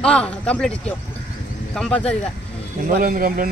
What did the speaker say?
Complete ఇచ్చాం కంపల్సరీగా. ఎన్ని రోజులు అయింది కంప్లైంట్?